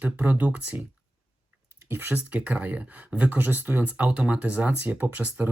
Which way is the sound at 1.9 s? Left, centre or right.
Right.